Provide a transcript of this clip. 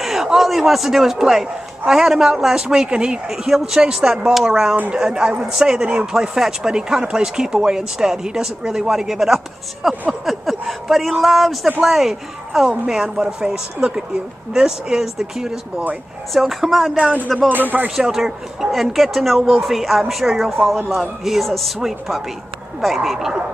All he wants to do is play. I had him out last week, and he'll chase that ball around, and I would say that he would play fetch, but he kind of plays keep away instead. He doesn't really want to give it up. So, but he loves to play. Oh, man, what a face. Look at you. This is the cutest boy. So come on down to the Baldwin Park Shelter and get to know Wolfie. I'm sure you'll fall in love. He's a sweet puppy. Bye, baby.